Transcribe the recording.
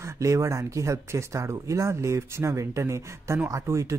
లేవడానికి హెల్ప్ చేస్తాడు. ఇలా లేచిన వెంటనే తను అటు ఇటు.